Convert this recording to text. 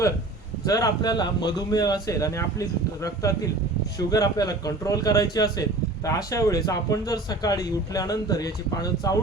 जर आपल्याला मधुमेह असेल आणि आपली रक्तातील शुगर आपल्याला कंट्रोल करायची असेल, तर अशा वेळेस आपण जर सकाळी उठल्यानंतर याची पानं चावून.